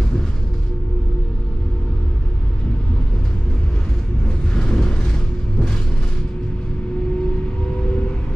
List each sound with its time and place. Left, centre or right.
4.6 s vehicle: centre